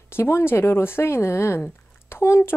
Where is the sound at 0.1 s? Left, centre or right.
Left.